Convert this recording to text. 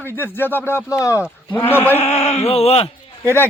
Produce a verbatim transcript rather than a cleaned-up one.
વિદેશ જતો આપણે પેલો મુન્નોભાઈ. વાહ વાહ. એના.